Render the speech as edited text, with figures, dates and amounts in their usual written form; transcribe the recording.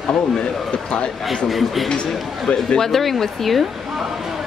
I will admit, the plot is a little confusing, but Weathering with You?